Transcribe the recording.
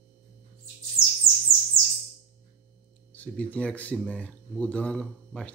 Esse Bitinho X-Men mudando, mas.